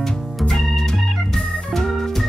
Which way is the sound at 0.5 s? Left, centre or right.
Centre.